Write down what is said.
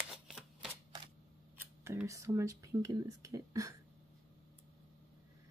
There's so much pink in this kit.